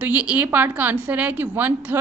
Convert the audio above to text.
तो ये ए पार्ट का आंसर है कि 1/3।